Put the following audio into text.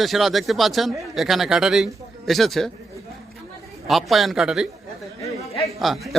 সেটা দেখতে পাচ্ছেন, এখানে ক্যাটারিং এসেছে, আপ্যায়ন ক্যাটারিং। হ্যাঁ।